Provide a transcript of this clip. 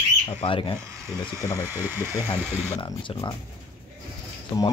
பாருங்கள். ஸோ இந்த சிக்கன் நம்ம இப்போ எடுத்துகிட்டு போய் ஹேண்ட் ஃபீடிங் பண்ண ஆரம்பிச்சிடலாம். ஸோ.